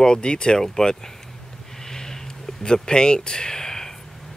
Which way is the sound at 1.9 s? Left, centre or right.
Centre.